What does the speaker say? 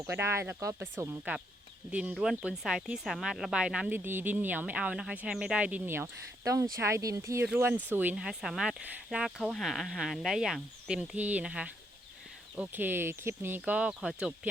ก็ได้แล้วก็ผสมกับดินร่วนปนทรายที่สามารถระบายน้ำดีๆ ดินเหนียวไม่เอานะคะ ใช้ไม่ได้ดินเหนียว ต้องใช้ดินที่ร่วนซุยนะคะ สามารถลากเขาหาอาหารได้อย่างเต็มที่นะคะ โอเค คลิปนี้ก็ขอจบเพียง